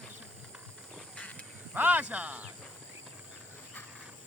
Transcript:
Basha.